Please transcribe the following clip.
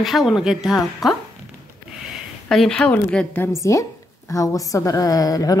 نحاول نقادها هكا، غادي نحاول نقادها مزيان. ها هو الصدر، العنق.